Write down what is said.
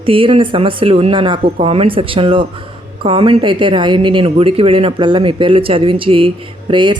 తీరని సమస్యలు ఉన్నా నాకు కామెంట్ సెక్షన్లో కామెంట్ అయితే రాయండి. నేను గుడికి వెళ్ళినప్పుడల్లా మీ పేర్లు చదివించి ప్రేయర్స్.